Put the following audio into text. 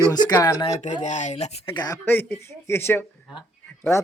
दिवस कळा नाही त्याच्या आईला सगळा केशव.